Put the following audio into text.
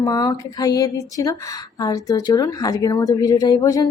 মা ওকে খাইয়ে দিচ্ছিল। আর তো চলুন আজকের মতো ভিডিওটা এই পর্যন্ত।